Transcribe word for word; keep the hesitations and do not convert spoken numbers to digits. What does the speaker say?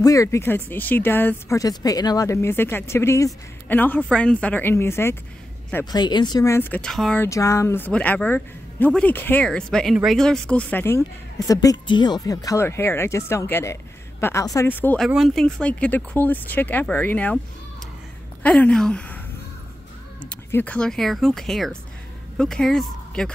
Weird because she does participate in a lot of music activities, and all her friends that are in music, that play instruments, guitar, drums, whatever, nobody cares. But in regular school setting, it's a big deal if you have colored hair. I just don't get it. But outside of school, everyone thinks like you're the coolest chick ever, you know? I don't know. If you have colored hair, who cares? Who cares? You have